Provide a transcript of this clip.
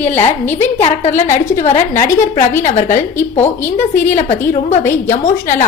சீரியல்ல நிவின் கேரக்டர்ல நடிச்சிட்டு வர நடிகர் பிரவீன் அவர்கள் இப்போ இந்த சீரியலை பத்தி ரொம்பவே எமோஷனலா